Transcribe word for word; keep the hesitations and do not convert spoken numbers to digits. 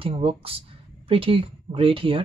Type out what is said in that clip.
Works pretty great here.